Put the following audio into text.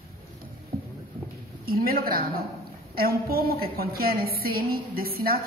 Il melograno è un pomo che contiene semi destinati